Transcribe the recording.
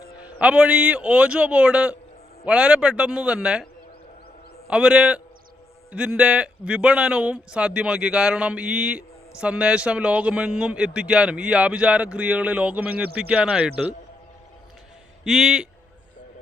അപ്പോൾ ഈ ഓജോ ബോർഡ് വളരെ പെട്ടെന്ന് തന്നെ അവർ ഇതിന്റെ വിപണനവും സാധ്യമാക്കി. കാരണം ഈ സന്ദേശം ലോകമെങ്ങും എത്തിക്കാനും ഈ ആഭിചാര ക്രിയകൾ ലോകമെങ്ങും എത്തിക്കാനായിട്ട് ഈ